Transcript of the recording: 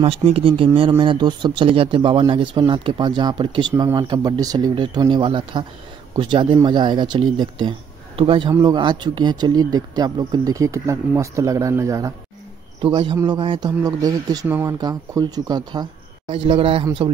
जन्माष्टमी के दिन के मैं और मेरा दोस्त सब चले जाते हैं बाबा नागेश्वर नाथ के पास, जहाँ पर कृष्ण भगवान का बर्थडे सेलिब्रेट होने वाला था। कुछ ज़्यादा मज़ा आएगा, चलिए देखते हैं। तो गाइस हम लोग आ चुके हैं, चलिए देखते हैं। आप लोग को देखिए कितना मस्त लग रहा है नज़ारा। तो गाइस हम लोग आए तो हम लोग देखे कृष्ण भगवान का खुल चुका था। गाइस लग रहा है हम सब।